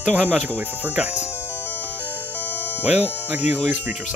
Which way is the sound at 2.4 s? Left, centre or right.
Left.